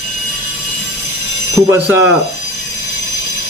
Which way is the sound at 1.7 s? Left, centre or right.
Centre.